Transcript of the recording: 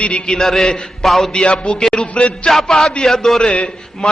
কিনারে পাও দিয়া বুকের উপরে চাপা দিয়া ধরে।